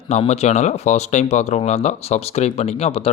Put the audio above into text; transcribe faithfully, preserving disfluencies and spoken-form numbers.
நம்ம சேனலை first time பார்க்குறவங்களா இருந்தால் சப்ஸ்கிரைப் பண்ணிக்கங்க. அப்போ தான்.